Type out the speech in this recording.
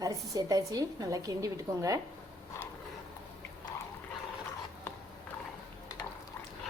அரிசி சேர்த்தாச்சு. நல்லா கிண்டி விட்டுக்கோங்க.